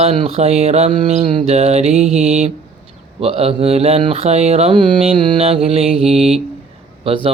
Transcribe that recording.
خيرا من داره وأهلا خيرا من أهله.